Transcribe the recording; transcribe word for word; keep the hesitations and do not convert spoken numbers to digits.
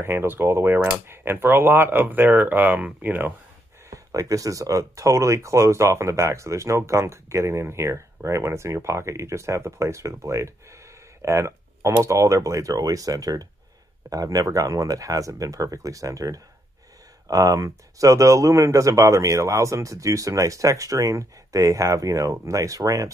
Handles go all the way around. And for a lot of their, um, you know, like this is uh, totally closed off in the back, so there's no gunk getting in here, right? When it's in your pocket, you just have the place for the blade. And almost all their blades are always centered. I've never gotten one that hasn't been perfectly centered. Um, so the aluminum doesn't bother me. It allows them to do some nice texturing. They have, you know, nice ramps.